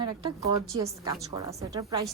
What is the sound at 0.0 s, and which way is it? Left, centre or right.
A woman's voice, centre.